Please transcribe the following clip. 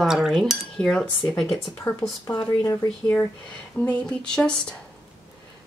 Splattering here. Let's see if I get some purple splattering over here. Maybe just